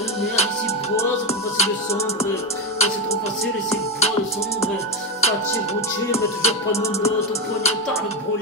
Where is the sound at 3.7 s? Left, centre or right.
Centre.